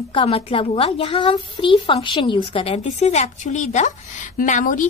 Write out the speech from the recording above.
का मतलब हुआ यहाँ हम free function use कर रहे हैं। This is actually the memory.